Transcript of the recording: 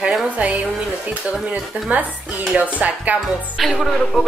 Dejaremos ahí un minutito, 2 minutitos más y lo sacamos. Ay, juro que no puedo.